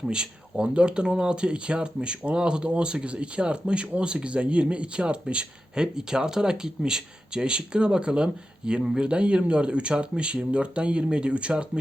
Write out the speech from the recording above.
14'ten 16'ya 2 artmış. 16'dan 18'e 2 artmış. 18'den 20'ye 2 artmış. Hep 2 artarak gitmiş. C şıkkına bakalım. 21'den 24'e 3 artmış. 24'ten 27'ye 3 artmış.